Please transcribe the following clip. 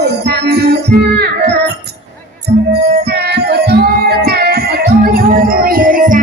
คำค่า ตาก็โตตาก็โตอยู่ตัวยืน